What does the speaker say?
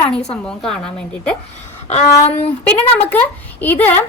ഈ സംഭവം കാണാൻ വേണ്ടിയിട്ട്. പിന്നെ നമുക്ക് ഇത്